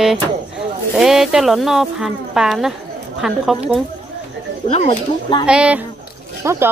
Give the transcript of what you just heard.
Ê cho nó nó phản bàn á, phản khó cũng nó một bút lại. Ê nó cho.